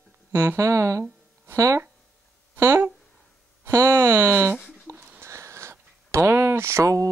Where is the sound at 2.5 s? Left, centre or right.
Right.